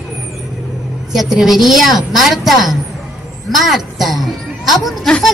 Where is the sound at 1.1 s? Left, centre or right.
Centre.